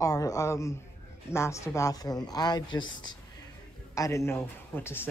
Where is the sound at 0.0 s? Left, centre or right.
Centre.